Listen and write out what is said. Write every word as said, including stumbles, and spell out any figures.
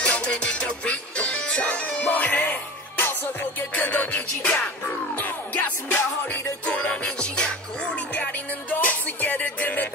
노래니까 리듬 뭐해 어서 고개 끄덕이지 않고 가슴과 허리를 꿀렁이지 않고 우린 가리는 거 없어. 예를 들면.